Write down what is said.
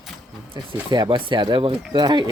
จักสิแซ่บบ่แซ่บเด้อเบิ่งใต้